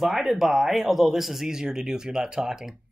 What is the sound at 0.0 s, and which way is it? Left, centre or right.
Speech, centre.